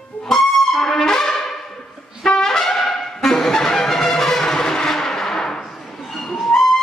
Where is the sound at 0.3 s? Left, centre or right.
Centre.